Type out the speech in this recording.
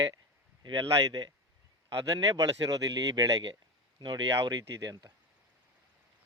ಇವೆಲ್ಲ ಇದೆ. ಅದನ್ನೇ ಬಳಸಿರೋದು ಇಲ್ಲಿ ಈ ಬೆಳೆಗೆ. ನೋಡಿ ಯಾವ ರೀತಿ ಇದೆ ಅಂತ.